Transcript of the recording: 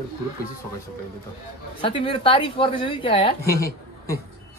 पुरो पैसा सकाइसक्यो अहिले त। साथी, मेरो तारिफ गर्दैछ कि क्या यार?